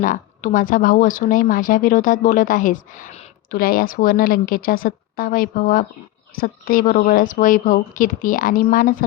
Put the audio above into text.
तू माझा भाऊ असूनही माझ्या विरोधात बोलत आहेस. तुला या सुवर्णलंकेच्या सत्तेबरोबरच वैभव, कीर्ती आणि मान.